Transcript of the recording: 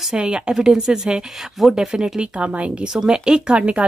हैं या एविडेंसेस हैं वो डेफिनेटली काम आएंगी। सो मैं एक कार्ड निकाल।